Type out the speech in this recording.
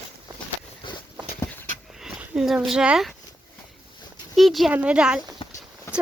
Dobrze. Idziemy dalej.